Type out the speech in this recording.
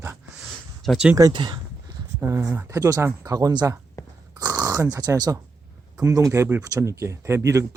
자, 지금까지 태조산 각원사 큰 사찰에서 금동대불 부처님께 대미륵.